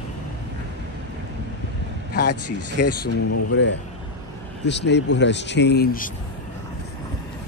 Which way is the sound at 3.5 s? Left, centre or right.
Left.